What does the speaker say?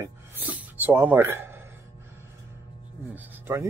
So I'm like, do I need